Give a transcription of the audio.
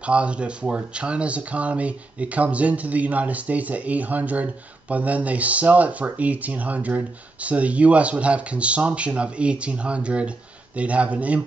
Positive for China's economy. It comes into the United States at 800, but then they sell it for 1800. So the U.S. would have consumption of 1800. They'd have an